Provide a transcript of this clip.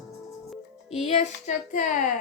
I jeszcze te.